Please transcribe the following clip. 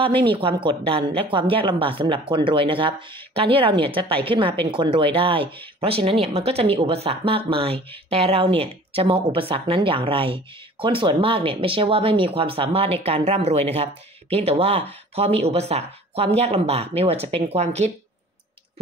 ไม่มีความกดดันและความยากลำบากสำหรับคนรวยนะครับ การที่เราเนี่ยจะไต่ขึ้นมาเป็นคนรวยได้ เพราะฉะนั้นเนี่ยมันก็จะมีอุปสรรคมากมาย แต่เราเนี่ยจะมองอุปสรรคนั้นอย่างไร คนส่วนมากเนี่ยไม่ใช่ว่าไม่มีความสามารถในการร่ำรวยนะครับ เพียงแต่ว่าพอมีอุปสรรคความยากลำบากไม่ว่าจะเป็นความคิด